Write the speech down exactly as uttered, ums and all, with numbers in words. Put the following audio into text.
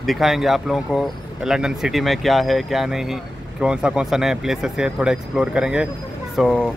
दिखाएंगे आप लोगों को लंदन सिटी में क्या है क्या नहीं, कौन सा कौन सा नए प्लेसेस है, थोड़ा एक्सप्लोर करेंगे। सो।